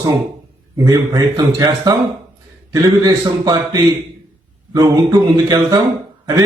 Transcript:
మేము ప్రయత్నం చేస్తాం. తెలుగుదేశం పార్టీలో ఉంటూ ముందుకెళ్తాం. అదే.